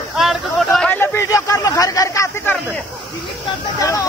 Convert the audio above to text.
पहले वीडियो कर लो, घर घर का कर दे।